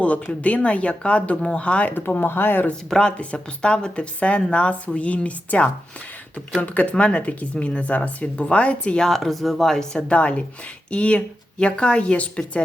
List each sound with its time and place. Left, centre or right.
0.0 s speech: left
2.0 s speech: left
2.9 s speech: centre
9.0 s speech: centre
10.1 s speech: left